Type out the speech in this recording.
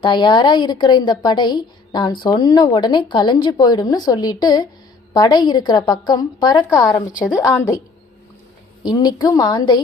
தயாரா இருக்கிற இந்த படை நான் சொன்ன உடனே கலைஞ்சு போயிடும்னு சொல்லிட்டு படை இருக்கிற பக்கம் பறக்க ஆரம்பிச்சது ஆந்தை. இன்னைக்கும் ஆந்தை.